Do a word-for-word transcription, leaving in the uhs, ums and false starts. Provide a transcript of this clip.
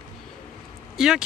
E aqui